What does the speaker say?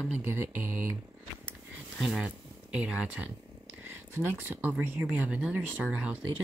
I'm gonna give it a 8 out of 10. So next over here we have another starter house. They